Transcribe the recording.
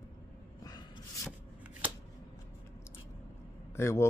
Hey, well.